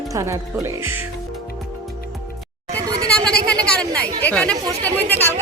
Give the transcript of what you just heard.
থানার পুলিশ। 2 দিন আমরা এখানে কারেন্ট নাই, এখানে পোস্টের মধ্যে কালকে।